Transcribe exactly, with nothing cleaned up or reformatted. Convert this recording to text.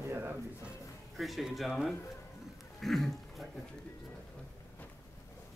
Yeah, that would be something. Appreciate you, gentlemen. I contribute to that.